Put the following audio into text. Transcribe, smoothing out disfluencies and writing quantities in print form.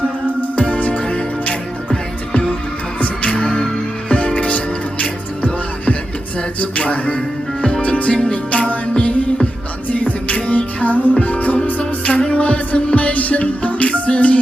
จะใครต่อใครต่อใครจะดูเป็นคนสำคัญแต่ฉันก็เหมือนทำตัวห่างเหินกับเธอทุกวัน จนถึงในตอนนี้ ตอนที่เธอมีเขา คงสงสัยว่าทำไมฉันต้องซึม